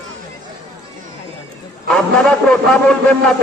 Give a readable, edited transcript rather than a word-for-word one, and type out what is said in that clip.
আপনারা কথা বলবেন না।